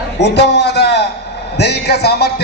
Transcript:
ಉತ್ತಮವಾದ ದೈಹಿಕ ಸಾಮರ್ಥ್ಯ.